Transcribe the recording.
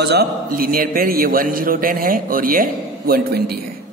Of linear pair ये 1010 है और ये 120 है।